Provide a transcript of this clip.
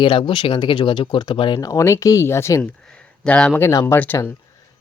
রাখবো, সেখান থেকে যোগাযোগ করতে পারেন। অনেকেই আছেন যারা আমাকে নাম্বার চান।